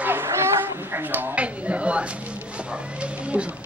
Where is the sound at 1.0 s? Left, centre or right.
Right.